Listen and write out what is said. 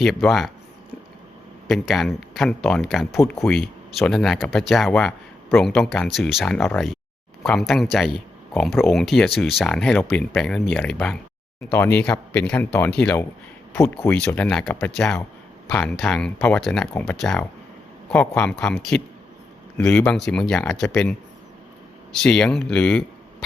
ทียบว่า เป็นการขั้นตอนการพูดคุยสนทนากับพระเจ้าว่าพระองค์ต้องการสื่อสารอะไร ความตั้งใจของพระองค์ที่จะสื่อสารให้เราเปลี่ยนแปลงนั้นมีอะไรบ้างขั้นตอนนี้ครับเป็นขั้นตอนที่เราพูดคุยสนทนากับพระเจ้า ผ่านทางพระวจนะของพระเจ้า ข้อความความคิด หรือบางสิ่งบางอย่างอาจจะเป็น เสียงหรือ